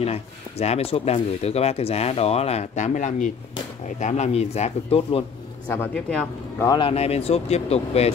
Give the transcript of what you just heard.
Như này, giá bên shop đang gửi tới các bác cái giá đó là 85.000. Đấy, 85.000 giá cực tốt luôn. Sản phẩm tiếp theo đó là nay bên shop tiếp tục về.